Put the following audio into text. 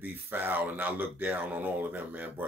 Be foul, and I look down on all of them, man. But